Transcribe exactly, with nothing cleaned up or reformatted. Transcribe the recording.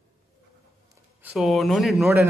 So no need node.